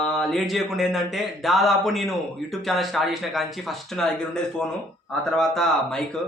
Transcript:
Late చేయకుండా ఏంటంటే దాదాపు నేను YouTube channel start చేసిన కాంచి ఫస్ట్ నా దగ్గర ఉండేది ఫోను, ఆ తర్వాత మైక్.